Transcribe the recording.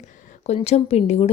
కొంచెం పిండి కూడా.